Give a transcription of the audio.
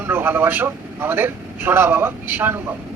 ভালোবাসো, আমাদের সোনা বাবা কৃষাণু বাবা।